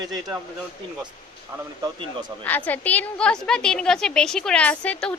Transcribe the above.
এই যে এটা আপনি যেমন 3 গজ, আনুমানিক তাও 3 গজ হবে। আচ্ছা, 3 গজ বা 3 গজে বেশি করে আছে। তো।